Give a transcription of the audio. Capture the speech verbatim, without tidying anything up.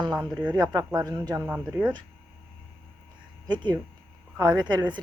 Canlandırıyor, yapraklarını canlandırıyor. Peki kahve telvesi.